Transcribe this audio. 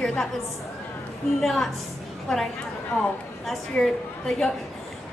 That was not what I had at all. Last year, the